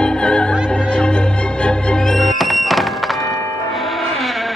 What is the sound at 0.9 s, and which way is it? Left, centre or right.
Music, left.